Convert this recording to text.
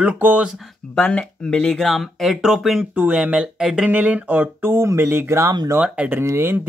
Glucose 1 milligram, atropine 2 ml, adrenaline और 2 milligram nor adrenaline.